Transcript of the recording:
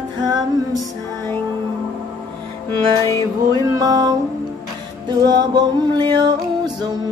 Thắm xanh ngày vui máu tựa bông liễu rụng.